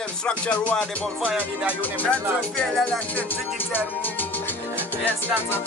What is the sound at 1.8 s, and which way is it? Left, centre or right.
Music, left.